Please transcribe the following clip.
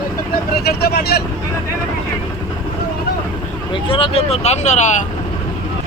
प्रेशरच देतो, थांब जरा.